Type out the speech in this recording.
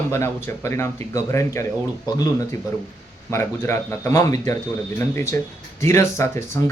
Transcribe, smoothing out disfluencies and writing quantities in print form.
બનાવવું છે. પરિણામથી ગભરાઈને ક્યારે અવળું પગલું નથી ભરવું. મારા ગુજરાતના તમામ વિદ્યાર્થીઓને વિનંતી છે, ધીરજ સાથે.